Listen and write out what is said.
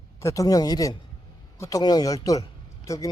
대통령 1인, 부통령 12,